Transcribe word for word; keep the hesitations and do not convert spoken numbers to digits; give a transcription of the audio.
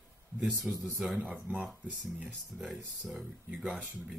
This was the zone. I've marked this in yesterday, so you guys should be